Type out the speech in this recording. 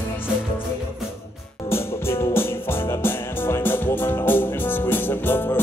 Remember, people, when you find that man, find that woman, hold him, squeeze him, love her.